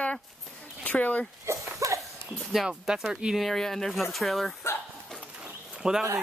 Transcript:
Trailer. Now, that's our eating area, and there's another trailer. Well, that was a